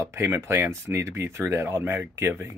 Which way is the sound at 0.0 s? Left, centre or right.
Right.